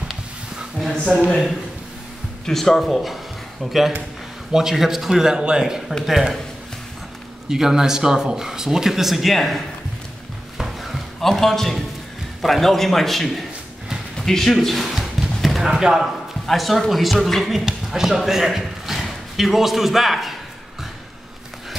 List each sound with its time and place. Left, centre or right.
1.0 s speech: left
2.4 s a man's voice: centre
4.5 s a man's voice: centre
7.4 s speech: centre
10.6 s a sound: centre
12.4 s a man's voice: centre
14.5 s a sound: centre
15.7 s a man's voice: centre